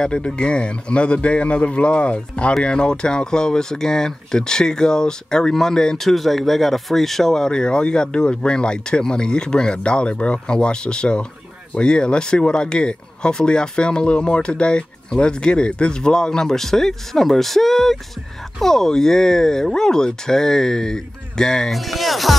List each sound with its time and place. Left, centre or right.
0.0 s speech: centre
21.7 s speech: centre